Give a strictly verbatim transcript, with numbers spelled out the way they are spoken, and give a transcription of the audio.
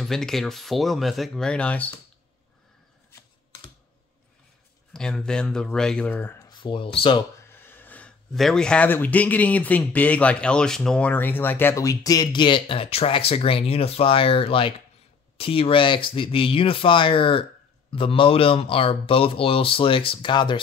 Vindicator foil mythic, very nice. And then the regular foil. So there we have it. We didn't get anything big like Elesh Norn or anything like that, but we did get an Atraxa Grand Unifier, like T-Rex. The, the Unifier, the Modem are both oil slicks. God, they're